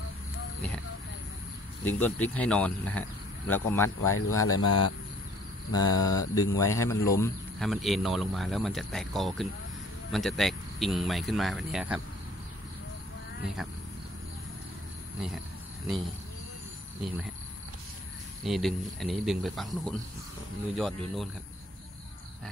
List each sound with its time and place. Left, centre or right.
1.9 s speech: centre
4.0 s speech: left
5.7 s speech: centre
18.4 s speech: centre